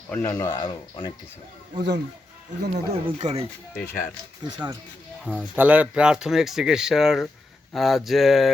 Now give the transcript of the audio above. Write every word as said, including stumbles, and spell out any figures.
অন্যান্য আরও অনেক কিছু। ওজন ওজন তো ওজন করে। প্রেশার। প্রেশার। হ্যাঁ, তাহলে প্রাথমিক চিকিৎসার আহ, যে।